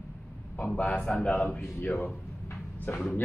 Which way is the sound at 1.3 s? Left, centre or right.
Left.